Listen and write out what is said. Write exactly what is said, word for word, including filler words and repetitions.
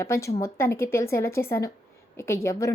ప్రపంచం మొత్తానికి తెలిసేలా చేశాను. ఇక ఎవ్వరు.